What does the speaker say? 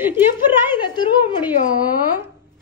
எப்படா இதை துருவ முடியும்?